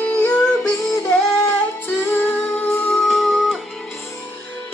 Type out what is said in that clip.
You'll be there too.